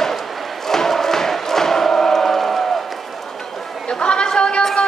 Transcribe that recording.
横浜商業高